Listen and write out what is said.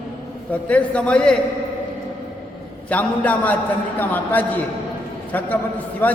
તો તે સમયે ચામુંડામાં ચંડિકા માતાજીએ છત્રપતિ શિવાજી.